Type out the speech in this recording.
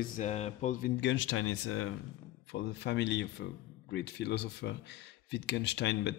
Paul Wittgenstein is for the family of a great philosopher, Wittgenstein, but